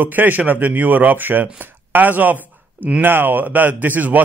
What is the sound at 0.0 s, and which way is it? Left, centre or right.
A man's voice, right.